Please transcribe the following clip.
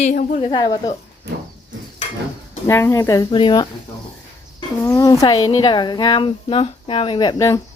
ทั้งพูดกับใส่บ่ตุ ยังให้แต่พอดีวะ ใส่นี่แล้วก็งามเนาะงามอีกแบบหนึง